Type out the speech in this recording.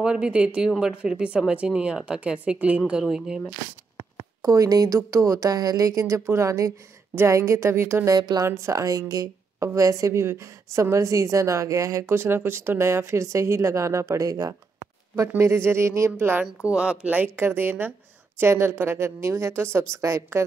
और भी देती हूँ बट फिर भी समझ ही नहीं आता कैसे क्लीन करूँ इन्हें मैं। कोई नहीं, दुख तो होता है, लेकिन जब पुराने जाएंगे तभी तो नए प्लांट्स आएंगे। अब वैसे भी समर सीज़न आ गया है, कुछ ना कुछ तो नया फिर से ही लगाना पड़ेगा। बट मेरे जेरेनियम प्लांट को आप लाइक कर देना, चैनल पर अगर न्यू है तो सब्सक्राइब कर।